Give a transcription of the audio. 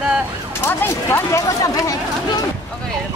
我等转这个准备。